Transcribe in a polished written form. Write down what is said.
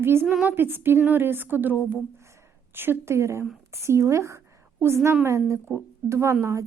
Візьмемо під спільну риску дробу. 4 цілих у знаменнику 12.